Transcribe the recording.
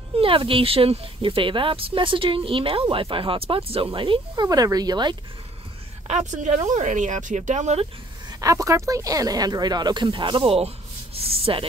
Navigation, your fave apps, messaging, email, Wi-Fi hotspots, zone lighting, or whatever you like. Apps in general, or any apps you have downloaded. Apple CarPlay and Android Auto compatible. Setting.